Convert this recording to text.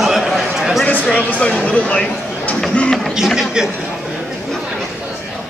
We're gonna start with like a little light. Yeah.